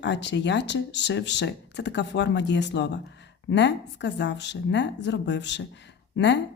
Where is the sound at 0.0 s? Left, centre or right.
Left.